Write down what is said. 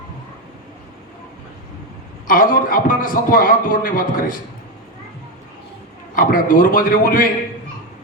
આ દોર આપણને સંતો આ દોરની વાત કરી છે. આપણે આ દોરમાં જ રહેવું જોઈએ.